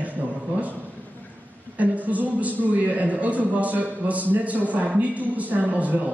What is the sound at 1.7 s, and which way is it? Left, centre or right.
A man's voice, right.